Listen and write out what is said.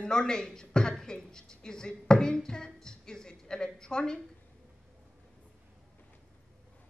Knowledge packaged? Is it printed? Is it electronic?